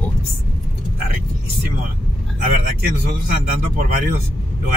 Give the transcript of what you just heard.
Está riquísimo. La verdad que nosotros andando por varios lugares.